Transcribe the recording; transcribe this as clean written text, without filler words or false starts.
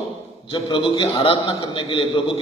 जब प्रभु की आराधना करने के लिए, प्रभु।